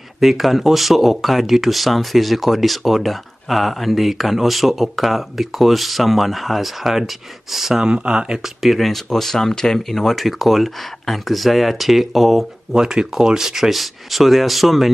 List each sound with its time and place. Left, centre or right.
0.2 s speech: centre
7.8 s speech: right
8.6 s speech: centre
12.7 s speech: centre